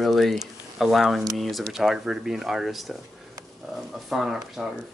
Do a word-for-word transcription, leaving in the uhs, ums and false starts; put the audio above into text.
Really allowing me as a photographer to be an artist, a, um, a fine art photographer.